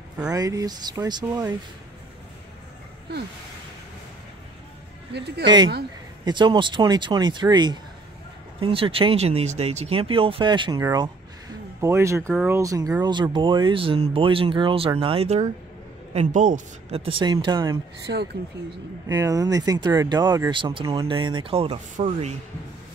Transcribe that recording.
Variety is the spice of life. Good to go, Hey, huh? It's almost 2023. Things are changing these days. You can't be old-fashioned, girl. Boys are girls and girls are boys and boys and girls are neither and both at the same time. So confusing. Yeah, then they think they're a dog or something one day and they call it a furry.